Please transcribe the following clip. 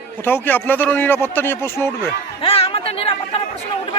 কোথাও কি আপনাদেরও নিরাপত্তা নিয়ে প্রশ্ন উঠবে? হ্যাঁ, আমাদের নিরাপত্তার প্রশ্ন উঠবে।